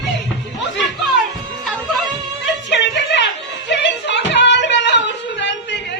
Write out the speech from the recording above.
ও শঙ্কর, শঙ্কর, ছেলেটা না সেই সকালবেলা ওষুধ আনতে গেছে।